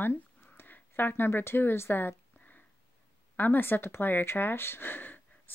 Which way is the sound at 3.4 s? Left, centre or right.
Left.